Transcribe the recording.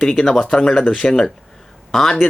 ഇട്ടിരിക്കുന്ന വസ്ത്രങ്ങളുടെ ദൃശ്യങ്ങൾ ആദ്യ.